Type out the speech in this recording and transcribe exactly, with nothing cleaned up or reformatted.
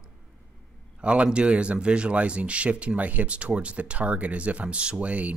All I'm doing is I'm visualizing shifting my hips towards the target as if I'm swaying.